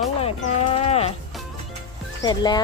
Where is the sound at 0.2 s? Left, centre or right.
Left.